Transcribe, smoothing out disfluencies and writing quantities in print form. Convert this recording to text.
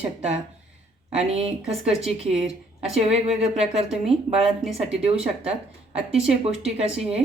शकता आणि खसखसची खीर असे वेगवेगळे प्रकार तुम्ही बाळंतणीसाठी देऊ शकतात. अतिशय पौष्टिक अशी हे.